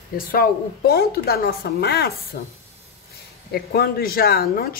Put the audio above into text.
Pessoal, o ponto da nossa massa é quando já não